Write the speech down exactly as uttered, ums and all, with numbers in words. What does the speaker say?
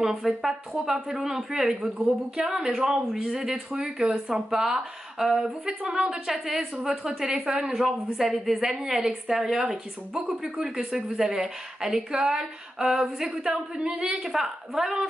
Bon, faites pas trop intello non plus avec votre gros bouquin, mais genre vous lisez des trucs euh, sympas, euh, vous faites semblant de chatter sur votre téléphone, genre vous avez des amis à l'extérieur et qui sont beaucoup plus cool que ceux que vous avez à l'école, euh, vous écoutez un peu de musique, enfin vraiment.